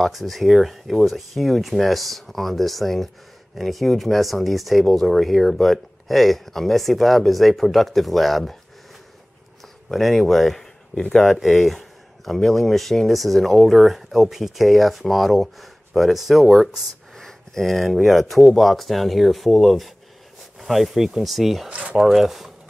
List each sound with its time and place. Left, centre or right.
0.0 s speech: centre
9.8 s speech: centre
21.6 s speech: right
21.9 s speech: centre